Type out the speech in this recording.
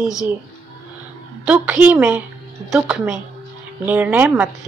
लीजिए। दुख में निर्णय मत।